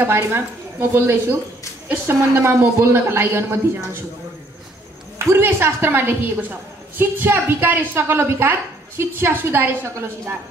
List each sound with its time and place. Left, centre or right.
0.3 s a woman's voice: right
5.2 s a woman's voice: right